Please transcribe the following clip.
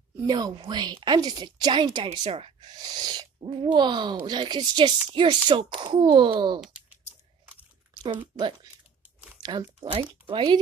No way. I'm just a giant dinosaur. Whoa, like it's just, you're so cool. But why are you